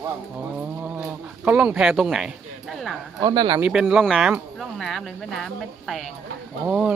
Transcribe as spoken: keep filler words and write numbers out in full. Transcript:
อ๋อเขาล่องแพตรงไหน ด้านหลังอะ อ๋อด้านหลังนี้เป็นร่องน้ำ ร่องน้ำเลยแม่น้ำแม่แตงอะค่ะ อ๋อ